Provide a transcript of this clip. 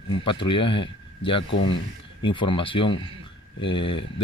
Un patrullaje ya con información de